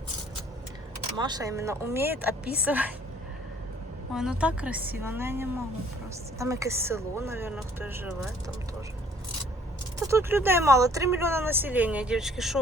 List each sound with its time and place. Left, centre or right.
1.1 s speech: centre
4.1 s a woman's voice: centre
10.0 s speech: centre